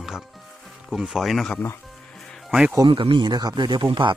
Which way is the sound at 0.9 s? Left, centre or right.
Centre.